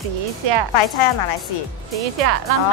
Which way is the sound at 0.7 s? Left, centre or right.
Left.